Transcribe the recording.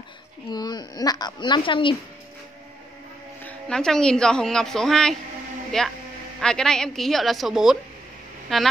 500.000. 500.000 giò hồng ngọc số 2. Đấy ạ. À, cái này em ký hiệu là số 4. Là.